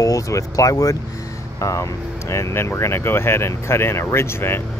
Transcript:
Holes with plywood, and then we're gonna go ahead and cut in a ridge vent.